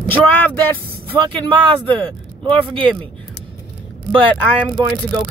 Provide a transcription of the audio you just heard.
Drive that fucking Mazda. Lord forgive me. But I am going to go.